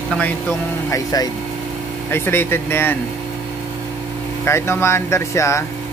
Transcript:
Na ngayon tong high side. Isolated na yan. Kahit na umaandar siya,